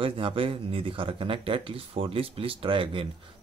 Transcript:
यहाँ पे नहीं दिखा रहा connect at least 4 list, please try again.